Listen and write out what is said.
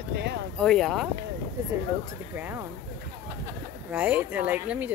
Down. Oh yeah? Because they're low to the ground. Right? They're like, let me just.